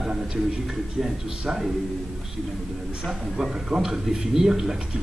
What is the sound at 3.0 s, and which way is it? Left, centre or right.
A man's voice, centre.